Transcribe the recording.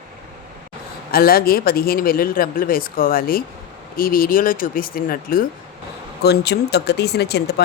అలాగే 15 వెల్లుల్లి రబ్బలు వేసుకోవాలి. ఈ వీడియోలో చూపిస్తున్నట్లు కొంచెం తొక్క తీసిన చింతపండు.